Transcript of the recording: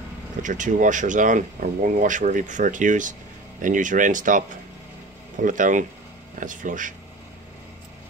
Put your two washers on, or one washer, whatever you prefer to use. Then use your end stop, pull it down as flush.